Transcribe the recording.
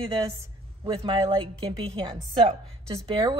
Do this with my like gimpy hands. So just bear